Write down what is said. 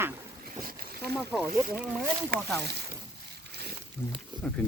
เขามาขอเฮ็ดแห้งเหมือนกว่าเก่า พี่